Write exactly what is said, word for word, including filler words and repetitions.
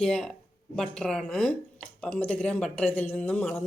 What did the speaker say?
ബട്ടറാണ്. അമ്പത് gram butter ഇതിൽ നിന്നും അളന്ന്.